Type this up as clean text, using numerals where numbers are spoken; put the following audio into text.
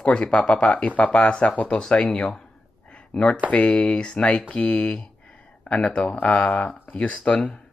Of course, ipapasa ko to sa inyo. North Face, Nike, ano to, Houston.